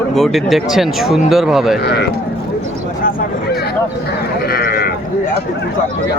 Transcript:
গরুটি দেখছেন সুন্দরভাবে।